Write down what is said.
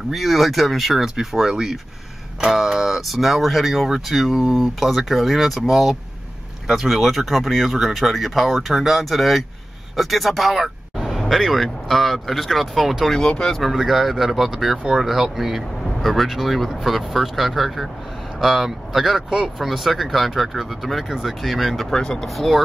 Really like to have insurance before I leave. So now we're heading over to Plaza Carolina. It's a mall. That's where the electric company is. We're going to try to get power turned on today. Let's get some power. Anyway, I just got off the phone with Tony Lopez. Remember the guy that I bought the beer for to help me originally for the first contractor? I got a quote from the second contractor, the Dominicans that came in to price out the floor.